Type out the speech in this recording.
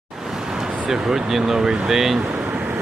Сьогодні новий день.